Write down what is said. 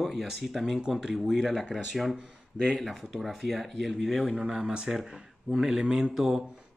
Y así también contribuir a la creación de la fotografía y el video y no nada más ser un elemento.